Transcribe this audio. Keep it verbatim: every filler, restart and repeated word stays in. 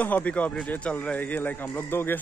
अभी का अपडेट ये चल रहा है कि लाइक हम लोग दो गेस्ट।